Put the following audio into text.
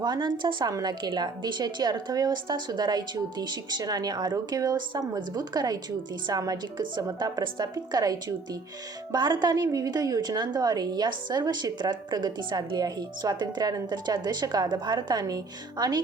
आव्हानांचा सामना केला. देशाची अर्थव्यवस्था सुधारायची होती, शिक्षण आणि आरोग्य व्यवस्था मजबूत करायची होती, सामाजिक समता प्रस्थापित करायची होती. भारताने विविध योजनांद्वारे या सर्व क्षेत्रात प्रगती साधली आहे. स्वातंत्र्यानंतरच्या दशकात भारताने अनेक.